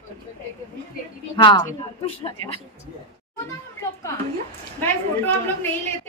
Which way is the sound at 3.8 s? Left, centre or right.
Centre.